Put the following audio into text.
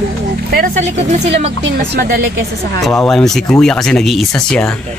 Pero sa likod na sila magpin, mas madali kaysa sa harap. Kawawa naman si Kuya kasi nag-iisa siya.